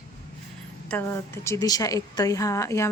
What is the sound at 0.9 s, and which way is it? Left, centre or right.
A woman's voice, centre.